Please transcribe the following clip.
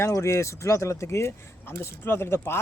ஒரு சுற்றுலாத்தலத்துக்கு அந்த சுற்றுலாத்தலத்தை.